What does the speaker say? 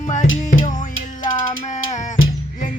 மதியம் இல்லாம.